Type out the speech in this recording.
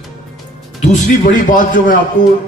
दूसरी बड़ी बात जो मैं आपको